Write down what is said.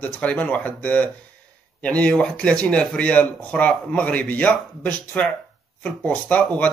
تقريبا واحد 30,000 ريال أخرى مغربية باش تدفع في البوسطه. وغادي.